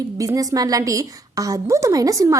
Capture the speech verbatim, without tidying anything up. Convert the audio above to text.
Business man లాంటి అద్భుతమైన cinema.